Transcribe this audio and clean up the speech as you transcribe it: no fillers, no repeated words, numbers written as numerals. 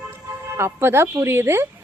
அப்போ தான் புரியுது.